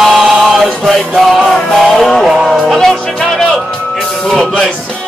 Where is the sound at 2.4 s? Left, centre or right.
Centre.